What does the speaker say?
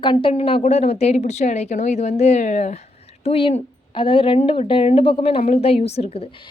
கண்டென்ட்னா கூட நம்ம தேடி பிடிச்சி அழைக்கணும். இது வந்து 2 இன், அதாவது ரெண்டு பக்கமே நம்மளுக்கு தான் யூஸ் இருக்குது.